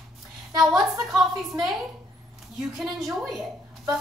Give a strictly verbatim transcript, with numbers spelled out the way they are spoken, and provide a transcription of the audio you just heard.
Now, once the coffee's made, you can enjoy it. But